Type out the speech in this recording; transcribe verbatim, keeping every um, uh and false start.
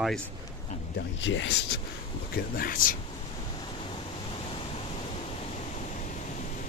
And digest. Look at that.